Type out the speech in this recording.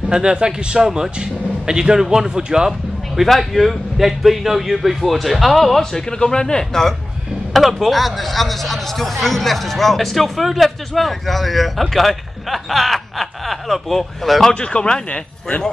And thank you so much. And you've done a wonderful job. Without you, there'd be no UB40. Oh, I see. Can I come round there? No. Hello, Paul. And there's still food left as well. There's still food left as well. Yeah, exactly, yeah. Okay. Hello, Paul. Hello. I'll just come round there.